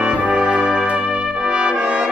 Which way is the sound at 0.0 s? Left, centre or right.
Right.